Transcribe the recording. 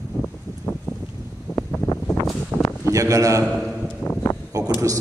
Njagala okutuusa.